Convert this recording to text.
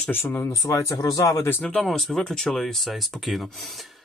Що насувається гроза, ви десь не вдома, ви собі виключили і все, і спокійно.